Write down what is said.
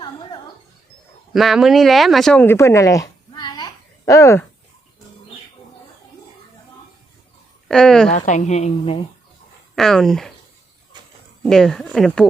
มามื้อนี้แหละมาส่งที่เพิ่นนั่นแหละ เออ เออ ว่าแข็งแห้งเลย เอา เด้ออันนั้นปุ